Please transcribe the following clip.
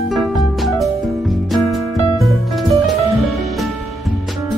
(no speech)